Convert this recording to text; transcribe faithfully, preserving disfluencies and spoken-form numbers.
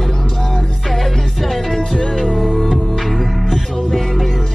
About a seven seven two. So baby.